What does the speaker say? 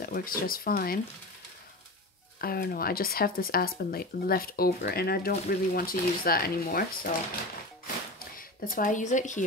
That works just fine. I don't know, I just have this Aspen left over and I don't really want to use that anymore, so that's why I use it here.